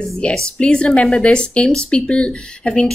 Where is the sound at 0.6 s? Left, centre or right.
Centre.